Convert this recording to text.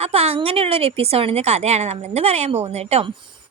അപ്പോൾ അങ്ങനെയുള്ളൊരു എപ്പിസോഡിന്റെ കഥയാണ് നമ്മളിന്ന് പറയാൻ പോകുന്നത് കേട്ടോ.